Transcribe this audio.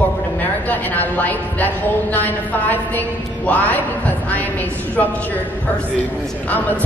Corporate America, and I like that whole 9 to 5 thing. Why? Because I am a structured person. I'm a